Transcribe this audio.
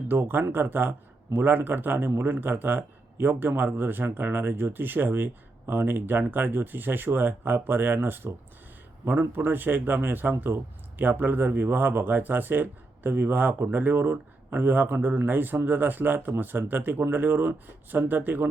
दोघांकरता, मुलांकरता आणि मुलींकरता योग्य मार्गदर्शन करणारे ज्योतिषी हवे आणि जाणकार ज्योतिषाशिवाय हा पर्याय नसतो. म्हणून पुनश्च एकदा मी सांगतो की आपल्याला जर विवाह बघायचा असेल तर विवाह कुंडलीवरून, आणि विवाह कुंडली नाही समजत असला तर मग संतती कुंडलीवरून, संतती कुंडली.